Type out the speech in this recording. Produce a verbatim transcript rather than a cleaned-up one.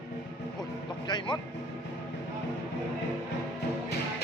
โอ้ยตกใจหมด